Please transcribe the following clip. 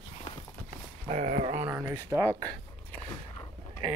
On our new stock.